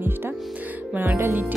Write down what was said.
জিনিসটা, মানে অনেকটা লিট্টি।